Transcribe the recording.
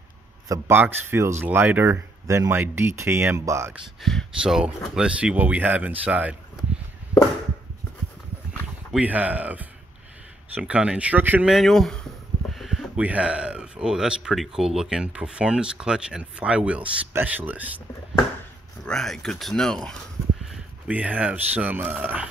The box feels lighter than my DKM box. So let's see what we have inside. We have some kind of instruction manual. We have, oh, that's pretty cool looking, performance clutch and flywheel specialist. All right, good to know. We have some